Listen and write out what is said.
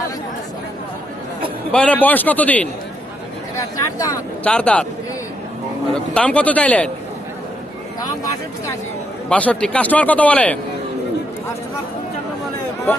ভাই, এটা বয়স কতদিন? 4 দাঁত। দাম কত চাইলেন? 62। কাস্টমার কত বলে?